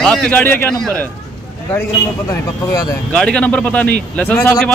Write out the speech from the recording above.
आपकी गाड़ी का क्या नंबर है? गाड़ी का नंबर पता नहीं, पापा को याद है। गाड़ी का नंबर पता नहीं, लाइसेंस आपके पास?